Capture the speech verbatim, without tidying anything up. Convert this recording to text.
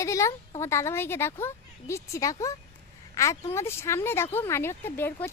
দিলাম তোমার দাদাভাইকে, দেখো দিচ্ছি দেখো। আর তোমাদের সামনে দেখো মানি ব্যাগটা বের করছি।